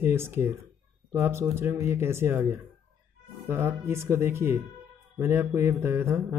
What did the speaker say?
A square. तो आप सोच रहे होंगे ये कैसे आ गया, तो आप इसको देखिए, मैंने आपको ये बताया था।